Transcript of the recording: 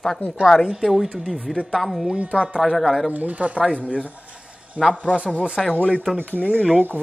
Tá com 48 de vida, tá muito atrás da galera, muito atrás mesmo. Na próxima eu vou sair roletando que nem louco.